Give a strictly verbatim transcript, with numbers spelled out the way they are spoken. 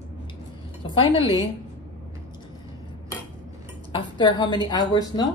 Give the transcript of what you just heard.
So finally, after how many hours, no?